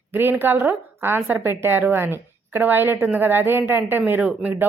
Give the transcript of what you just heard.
Green colour answer పెట్టారు అని. ఇక్కడ వైలెట్ ఉంది కదా, అదేంటంటే మీకు.